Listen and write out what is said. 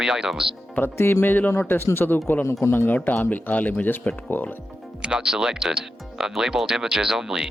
Items. ప్రతి ఇమేజ్లోనూ టెక్స్ట్ని చదువుకోవాలనుకున్నాం కాబట్టి all images పెట్టుకోవాలి. Not selected. Unlabeled images only.